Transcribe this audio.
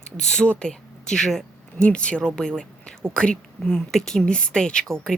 Дзоти ті ж німці робили, такі містечка.